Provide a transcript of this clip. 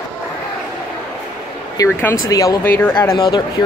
Here we come to the elevator at another. Here